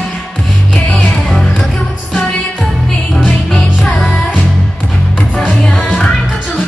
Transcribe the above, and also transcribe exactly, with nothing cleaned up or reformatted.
Yeah, yeah. Look at what you started, you got me, you make me try. I tell ya, I got you.